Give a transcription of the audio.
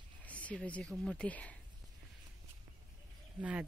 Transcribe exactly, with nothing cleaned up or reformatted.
शिवजीको Murthy, Mahadev.